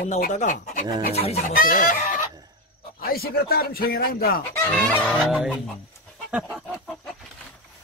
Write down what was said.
못 나오다가 자리 잡았어요. 아이, 시끄럽다. 좀 조용히 해라, 임다. 아이.